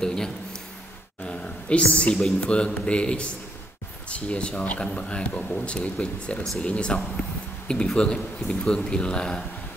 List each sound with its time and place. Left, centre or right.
0.0 s a sound: centre
2.4 s speech: centre
6.4 s a man's voice: centre
6.7 s a man's voice: centre